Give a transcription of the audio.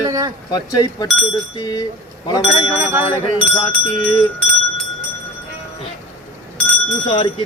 பச்சை பட்டுடுத்தி பலவகையான மாலைகள் சாத்தி பூசாரிக்கு.